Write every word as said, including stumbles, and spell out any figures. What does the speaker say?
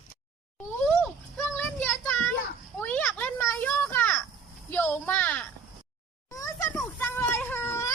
โอ้เครื่องเล่นเยอะจัง อุ้ยอยากเล่นมาโยกอ่ะ โยมา สนุกจังเลยฮะ